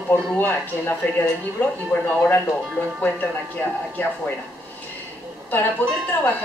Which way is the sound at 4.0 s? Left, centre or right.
Left.